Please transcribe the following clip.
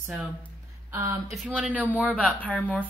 So if you want to know more about pyromorphite,